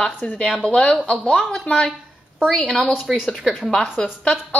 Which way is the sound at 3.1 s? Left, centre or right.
Centre.